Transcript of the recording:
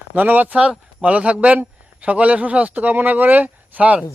ধন্যবাদ স্যার, ভালো থাকবেন, সকলে সুস্বাস্থ্য কামনা করে স্যার।